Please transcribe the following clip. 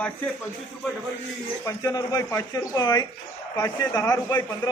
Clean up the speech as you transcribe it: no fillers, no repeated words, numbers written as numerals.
525 रुपये डबल 95 रुपये, 500 रुपये, 510 रुपये, 15.